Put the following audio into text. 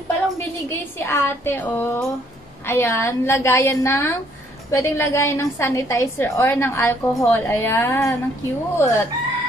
Palang binigay si ate, oh. Ayan, pwedeng lagayan ng sanitizer or ng alcohol. Ayan, ang cute.